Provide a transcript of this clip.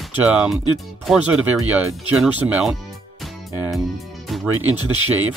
pours out a very generous amount and right into the shave.